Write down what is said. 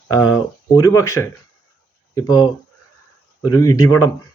ഒരു പക്ഷേ ഇപ്പോൾ ഒരു ഇടിപടം.